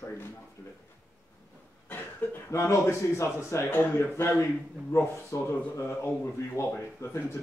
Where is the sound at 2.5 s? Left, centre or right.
Left.